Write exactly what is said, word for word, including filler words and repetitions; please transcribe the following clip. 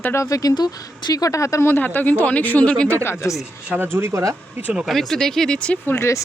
হাতাটা হবে কিন্তু থ্রি কোয়ার্টার হাতার মধ্যে, হাতা কিন্তু অনেক সুন্দর কিন্তু কাজ আছে। সাদা জরি করা, পিছনেও কাজ আছে। আমি একটু দেখিয়ে দিচ্ছি ফুল ড্রেস।